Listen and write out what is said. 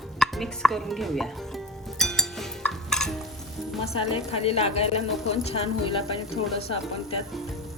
Mix करून घेऊया. मसाले खाली लागायला नको आणि छान व्हायला पाहिजे. थोडंसं आपण त्यात.